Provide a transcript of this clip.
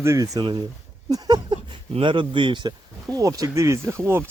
Дивіться на нього. Народився. Хлопчик, дивіться, хлопчик.